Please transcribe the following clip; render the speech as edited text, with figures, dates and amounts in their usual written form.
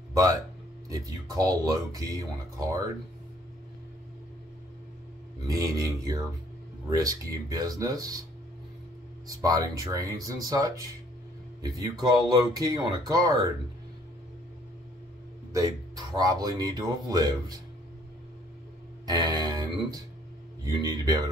But if you call low key on a card, meaning you're risky business, spotting trains and such, if you call low key on a card, they probably need to have lived, and you need to be able to